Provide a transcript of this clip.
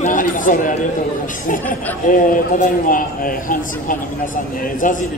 何それ、ありがとうございます。ただいま、阪神ファンの皆さんに、ザジに。